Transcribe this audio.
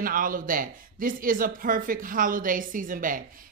All of that. This is a perfect holiday season bag.